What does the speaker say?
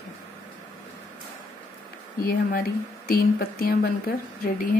ये हमारी 3 पत्तियां बनकर रेडी हैं।